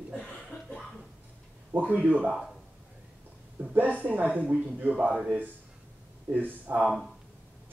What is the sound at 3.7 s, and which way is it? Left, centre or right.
A woman's voice, right.